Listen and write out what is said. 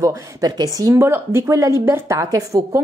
Perché simbolo di quella libertà che fu